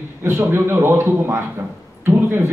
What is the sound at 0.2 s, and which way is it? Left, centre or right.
A man's voice, right.